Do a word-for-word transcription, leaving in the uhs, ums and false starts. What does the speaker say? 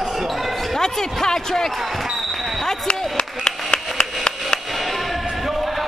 That's it, Patrick. That's it.